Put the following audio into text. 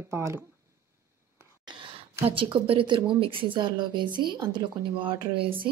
పాలు. పచ్చి కొబ్బరి తురుము మిక్సీ జార్లో వేసి అందులో కొన్ని వాటర్ వేసి.